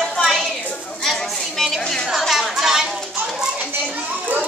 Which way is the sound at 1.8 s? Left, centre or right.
Centre.